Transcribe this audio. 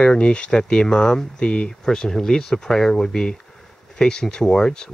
Prayer niche that the imam, the person who leads the prayer, would be facing towards.